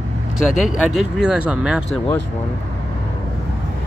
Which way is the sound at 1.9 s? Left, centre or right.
Centre.